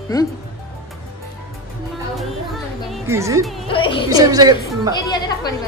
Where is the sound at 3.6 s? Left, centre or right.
Centre.